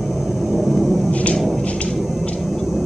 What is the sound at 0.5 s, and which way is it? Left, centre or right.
Vehicle, centre.